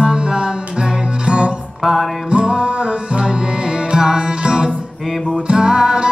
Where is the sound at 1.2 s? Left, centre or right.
Right.